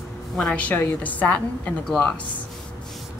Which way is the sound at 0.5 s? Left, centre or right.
Left.